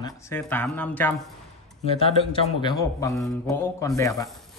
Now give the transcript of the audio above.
C8 500. Người ta đựng trong một cái hộp bằng gỗ còn đẹp ạ.